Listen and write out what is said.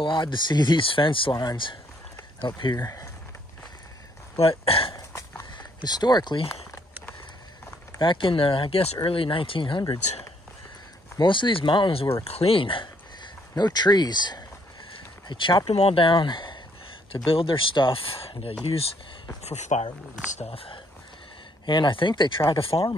Odd to see these fence lines up here, but historically, back in the, I guess, early 1900s, most of these mountains were clean, no trees. They chopped them all down to build their stuff and to use for firewood and stuff. And I think they tried to farm.